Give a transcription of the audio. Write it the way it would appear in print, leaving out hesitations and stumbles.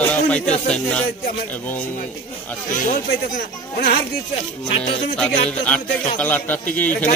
তারা পাইতেছেন না এবং আজকে মানে তাদের সকাল 8টার থেকে এখানে।